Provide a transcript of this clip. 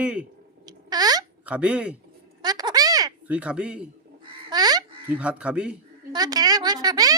খাবি? তুই খাবি? তুই ভাত খাবি?